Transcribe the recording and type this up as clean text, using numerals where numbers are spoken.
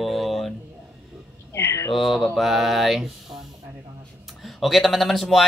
Ya. Oh, bye bye. Oke, teman-teman semua.